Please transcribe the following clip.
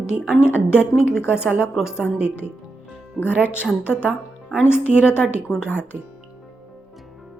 आणि आध्यात्मिक विकासाला प्रोत्साहन देते. घरात शांतता आणि स्थिरता टिकून राहते.